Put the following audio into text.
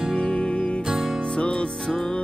注。